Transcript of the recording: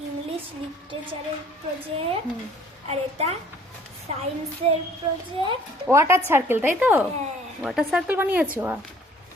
English লিটারেচারের project, আর এটা সায়েন্সের project. Water circle, তাই তো? হ্যাঁ। ওয়াটার সার্কেল বানিয়েছো?